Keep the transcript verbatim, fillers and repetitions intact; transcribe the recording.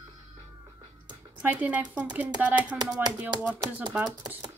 Friday Night Funkin' that I have no idea what is about.